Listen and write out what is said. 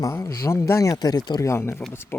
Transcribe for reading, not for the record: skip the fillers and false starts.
Ma żądania terytorialne wobec Polski.